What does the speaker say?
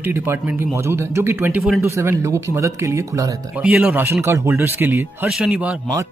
Department भी मौजूद है, जो कि 24x7 लोगों की मदद के लिए खुला रहता है। BPL और ration card holders के लिए हर शनिवार मात्र।